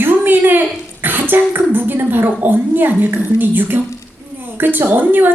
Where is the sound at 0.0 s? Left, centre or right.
Right.